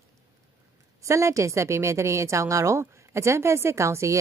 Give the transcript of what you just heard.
ဆက်လက်တင်ဆက်ပေးမယ့်သတင်းအကြောင်းကတော့ အကြမ်းဖက်စစ်ကောင်စီရဲ့